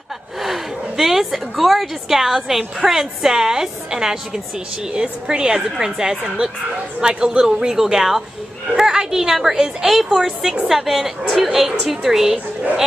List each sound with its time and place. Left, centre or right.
0.4 s a woman's voice: centre